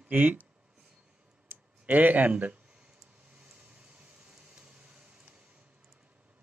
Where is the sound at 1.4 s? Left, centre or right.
Right.